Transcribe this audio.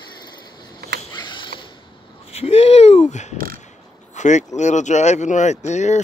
Whew. Quick little driving right there.